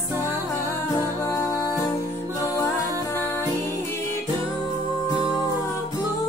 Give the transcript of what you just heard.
Sahabat mewarnai hidupku.